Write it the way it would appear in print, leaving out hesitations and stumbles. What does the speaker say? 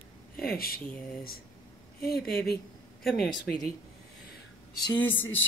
There she is. Hey, baby. Come here, sweetie. She